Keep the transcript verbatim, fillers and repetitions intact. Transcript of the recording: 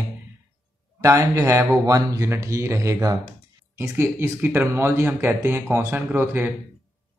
Time जो है वो वन यूनिट ही रहेगा। इसकी इसकी टर्मिनोलॉजी हम कहते हैं constant growth rate.